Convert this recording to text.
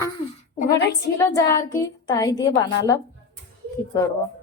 ঘরে ছিল যা আর কি, তাই দিয়ে বানালাম, কি করবো।